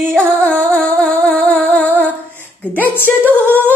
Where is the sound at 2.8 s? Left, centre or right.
Left.